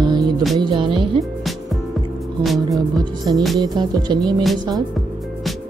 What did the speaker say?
ये दुबई जा रहे हैं और बहुत ही सनी डे था, तो चलिए मेरे साथ।